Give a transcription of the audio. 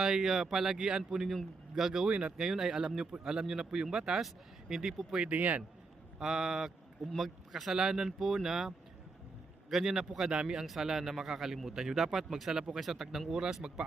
Ay palagian po ninyong gagawin at ngayon ay alam niyo na po yung batas, hindi po pwede yan. Magkasalanan po na ganyan na po kadami ang sala na makakalimutan nyo. Dapat magsala po kayo sa takdang oras, magpa